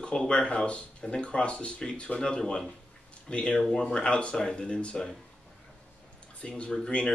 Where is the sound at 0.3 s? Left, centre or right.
Left.